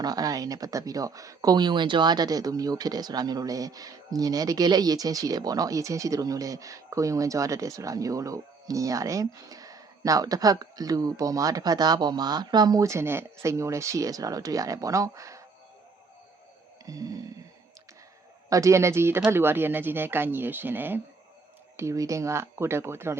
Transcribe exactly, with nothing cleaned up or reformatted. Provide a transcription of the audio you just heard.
နော်အဲ့ဒါတွေနဲ့ပတ်သက်ပြီးတော့ဂုဏ်ယူဝင့်ကြွားတတ်တဲ့သူမျိုးဖြစ်တယ်ဆိုတာမျိုးလို့လည်းမြင်တယ်တကယ်လည်းအရည်အချင်းရှိတယ်ပေါ့နော်အရည်အချင်းရှိတဲ့သူမျိုးလည်းဂုဏ်ယူဝင့်ကြွားတတ်တယ်ဆိုတာမျိုးလို့မြင်ရတယ်နောက်တစ်ဖက်လူပေါ်မှာတစ်ဖက်သားပေါ်မှာလွှမ်းမိုးချင်တဲ့စိတ်မျိုးလည်းရှိတယ်ဆိုတာလို့တွေ့ရတယ်ပေါ့နော်အင်းအော်ဒီ energy တစ်ဖက်လူကဒီ energy နဲ့ကိုက်ညီလို့ရှိရင်လည်းဒီ reading ကကိုယ့်အတွက်ကိုတော်တော်